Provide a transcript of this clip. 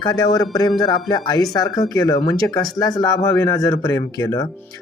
एखाद्यावर प्रेम जर आपल्या आईसारखं केलं, म्हणजे कसल्याच लाभाविना जर प्रेम केलं.